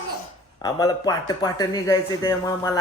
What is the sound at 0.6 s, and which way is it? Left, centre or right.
A man's voice, centre.